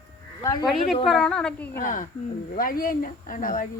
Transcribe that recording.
വഴിയുടെ ഇപ്പുറമാണോ അടക്കിക്കണേ? ഇത് വഴി തന്നെ. വേണ്ട വഴി.